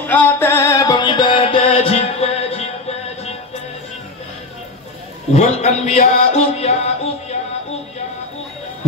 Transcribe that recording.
آداب العبادات والأنبياء.